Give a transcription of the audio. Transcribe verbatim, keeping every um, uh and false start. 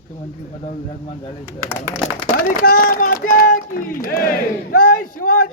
मुख्यमंत्री पदावर विराजमान झाल्याशिवाय राहणार नाही. कालिका माते की जय. शिवाजी.